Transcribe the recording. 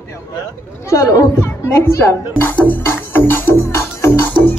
চলো, next round.